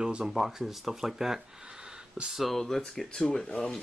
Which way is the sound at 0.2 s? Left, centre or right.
Centre.